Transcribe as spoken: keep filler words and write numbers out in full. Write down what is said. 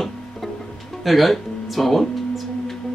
There we go. That's what I want.